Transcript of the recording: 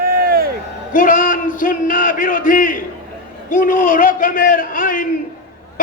কোরআন সুন্নাহ বিরোধী কোন রকমের আইন।